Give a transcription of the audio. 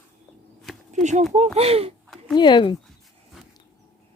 Przysiągło? Nie wiem.